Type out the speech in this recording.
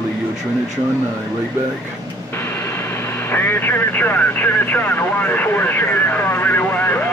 Your Trinitron 9, right back. Hey, Trinitron, 143, call me the wife.